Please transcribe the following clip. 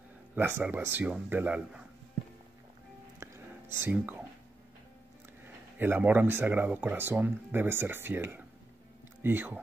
La salvación del alma. 5. El amor a mi sagrado corazón debe ser fiel. Hijo,